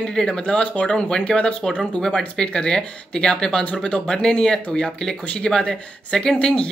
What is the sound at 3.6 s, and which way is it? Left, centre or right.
Speech, left.